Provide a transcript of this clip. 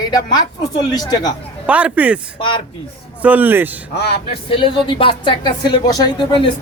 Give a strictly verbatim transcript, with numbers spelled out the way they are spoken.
এটা মাত্র চল্লিশ টাকা। Per piece? Per piece. চল্লিশ। হ্যাঁ, আপনার ছেলে যদি বাচ্চা একটা ছেলে বসাই দেবেন।